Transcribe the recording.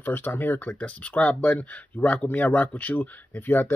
First time here, click that subscribe button. You rock with me, I rock with you. If you're out there